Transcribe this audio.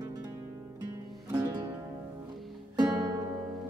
(no speech)